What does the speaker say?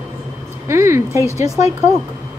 Tastes just like Coke.